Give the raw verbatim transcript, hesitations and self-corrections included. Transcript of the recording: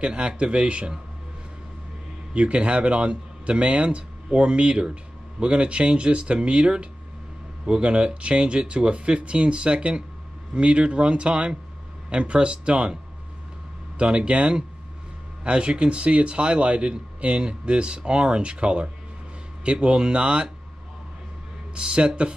Activation. You can have it on demand or metered. We're gonna change this to metered. We're gonna change it to a fifteen second metered runtime and press done. Done again. As you can see, it's highlighted in this orange color. It will not set the